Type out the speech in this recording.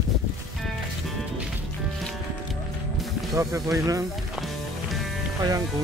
저 앞에 보이는 하얀.